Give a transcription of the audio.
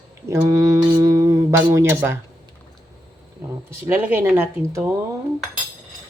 Yung bango niya ba. Oh, tapos ilalagay na natin tong